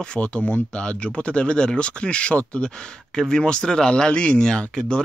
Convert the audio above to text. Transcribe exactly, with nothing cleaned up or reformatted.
fotomontaggio. Potete vedere lo screenshot che vi mostrerà la linea che dovrete